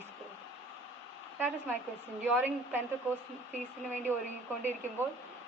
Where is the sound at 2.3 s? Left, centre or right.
Centre.